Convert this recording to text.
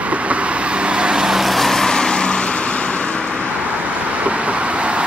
(no speech)